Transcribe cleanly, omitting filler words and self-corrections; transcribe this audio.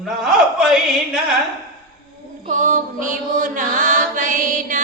నా పైన. నీవు నాపైన.